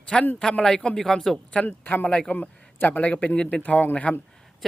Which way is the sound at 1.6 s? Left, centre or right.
Left.